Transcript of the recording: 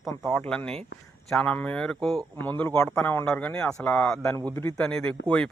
మొత్తం తోటలన్నీ చాలా మేరకు మందులు కొడతానే ఉన్నారు, కానీ అసలు దాని ఉధృతి అనేది ఎక్కువ.